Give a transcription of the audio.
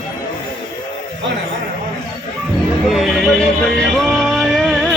ஏழைகள் வாழ.